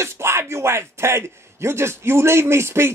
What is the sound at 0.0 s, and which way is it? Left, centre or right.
A man's voice, right.